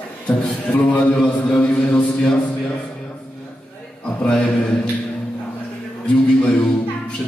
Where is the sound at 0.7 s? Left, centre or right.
Left.